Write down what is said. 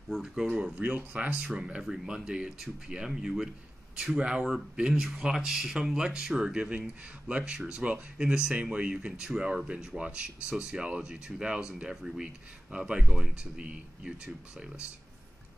Were to go to a real classroom every Monday at 2 p.m., you would 2-hour binge watch some lecturer giving lectures. Well, in the same way, you can 2-hour binge watch Sociology 2000 every week by going to the YouTube playlist.